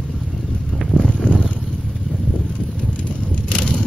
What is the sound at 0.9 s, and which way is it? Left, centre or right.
Purr, left.